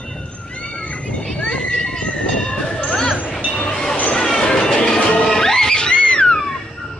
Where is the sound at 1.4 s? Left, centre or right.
Left.